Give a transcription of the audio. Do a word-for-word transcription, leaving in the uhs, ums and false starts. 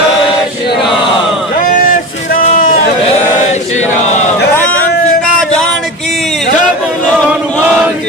Jai Shri Ram. Jai Shri Ram. Ram Sita Janaki. Jai. बोलो हनुमान।